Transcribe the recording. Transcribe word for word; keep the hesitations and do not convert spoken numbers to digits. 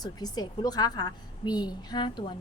สุดพิเศษคุณลูกค้าคะมี ห้า ตัว